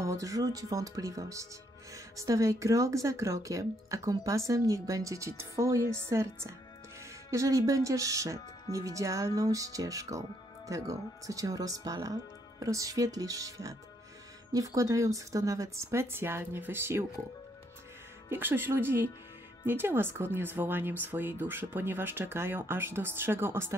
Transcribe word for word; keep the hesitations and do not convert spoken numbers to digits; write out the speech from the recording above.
Odrzuć wątpliwości. Stawiaj krok za krokiem, a kompasem niech będzie Ci Twoje serce. Jeżeli będziesz szedł niewidzialną ścieżką tego, co Cię rozpala, rozświetlisz świat, nie wkładając w to nawet specjalnie wysiłku. Większość ludzi nie działa zgodnie z wołaniem swojej duszy, ponieważ czekają, aż dostrzegą ostatecznie.